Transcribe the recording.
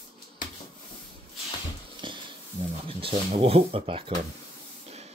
And then I can turn the water back on.